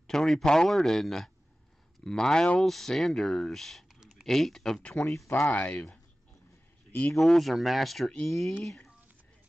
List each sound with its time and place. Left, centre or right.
0.0 s speech: centre
5.0 s speech: left
5.5 s speech: centre
7.2 s speech: centre